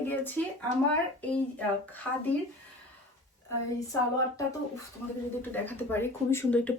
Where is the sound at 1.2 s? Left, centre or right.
Centre.